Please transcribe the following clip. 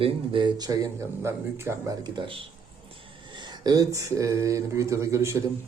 Ve çayın yanına mükemmel gider. Evet, yeni bir videoda görüşelim.